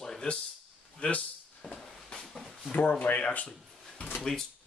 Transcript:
This doorway actually leads